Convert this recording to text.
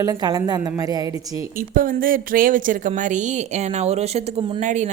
கலந்து அந்த மாதிரி ஆயிடுச்சு. இப்போ வந்து ட்ரே வச்சுருக்க மாதிரி நான் ஒரு வருஷத்துக்கு முன்னாடி.